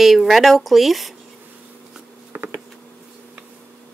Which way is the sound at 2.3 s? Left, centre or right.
Right.